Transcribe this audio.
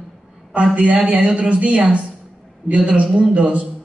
Partidaria de otros días, de otros mundos.